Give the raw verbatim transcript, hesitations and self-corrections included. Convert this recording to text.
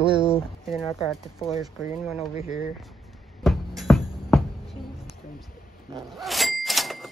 Blue, and then I got the forest green one over here.